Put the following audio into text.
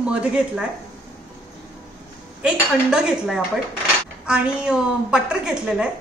मध घेतलाय, एक अंड घेतलाय आपण आणि बटर घेतलेलं आहे.